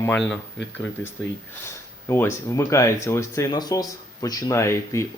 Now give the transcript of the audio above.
Нормально відкритий стоїть. Ось, вмикається ось цей насос, починає йти.